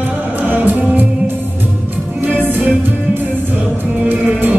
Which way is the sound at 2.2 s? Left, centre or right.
Right.